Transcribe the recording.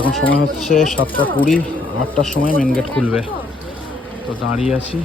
এখন সময় হচ্ছে 7:20, 8টার সময় মেন গেট খুলবে। তো দাঁড়িয়ে আছি।